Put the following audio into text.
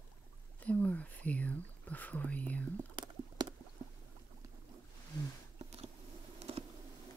There were a few before you. Hmm.